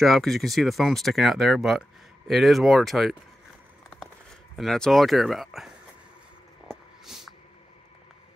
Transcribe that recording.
Job, because you can see the foam sticking out there, but it is watertight. And that's all I care about.